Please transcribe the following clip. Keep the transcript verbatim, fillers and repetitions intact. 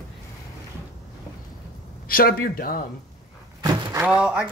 Shut up, you're dumb. Well, I.